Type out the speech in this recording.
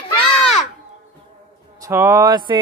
छ से।